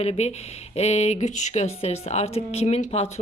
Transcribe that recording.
Bir güç gösterisi. Artık kimin patron